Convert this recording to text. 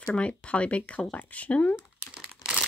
For my polybag collection.